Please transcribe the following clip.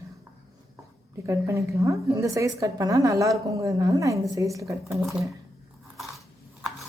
இப்படி கட் பண்ணிக்கலாம். இந்த சைஸ் கட் பண்ணால் நல்லா இருக்குங்கிறதுனால நான் இந்த சைஸில் கட் பண்ணிக்கிறேன்.